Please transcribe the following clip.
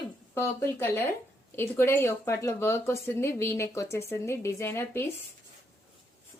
Purple colour, ఇది కూడా yoke part లో వర్క్ వస్తుంది, వీ నెక్ వచ్చేస్తుంది, డిజైనర్ పీస్.